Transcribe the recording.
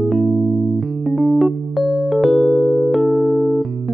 (no speech)